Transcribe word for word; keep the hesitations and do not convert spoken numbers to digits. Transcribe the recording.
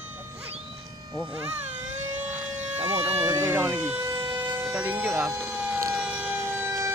Oh, oh. Tak mau, tak mau. Satu kali round lagi. Tak linjut lah.